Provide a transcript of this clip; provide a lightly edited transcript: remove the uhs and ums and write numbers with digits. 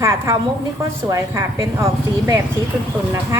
ค่ะเทามุกนี่ก็สวยค่ะ เป็นออกสีแบบสีตุ่นๆนะคะ